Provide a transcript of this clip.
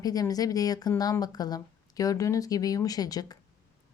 Pidemize bir de yakından bakalım. Gördüğünüz gibi yumuşacık.